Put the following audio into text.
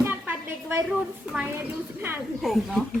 การปัดเด็กวัยรุ่นสมัยอายุ15 16เนาะ